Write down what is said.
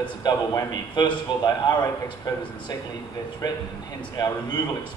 That's a double whammy. First of all, they are apex predators, and secondly, they're threatened, and hence our removal